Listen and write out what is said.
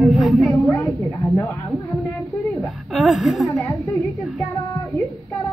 You don't like it. I know. I don't have an attitude either. You don't have an attitude. You just got all.